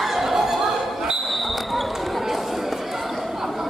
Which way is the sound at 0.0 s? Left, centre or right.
Centre.